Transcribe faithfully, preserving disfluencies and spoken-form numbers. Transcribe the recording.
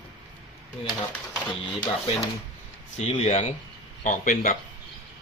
นี่นะครับ สีแบบเป็นสีเหลืองออกเป็นแบบ